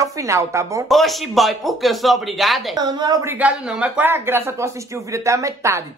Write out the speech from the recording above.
O final, tá bom? Oxi, boy, por que eu sou obrigada? Não, não é obrigado não, mas qual é a graça tu assistir o vídeo até a metade?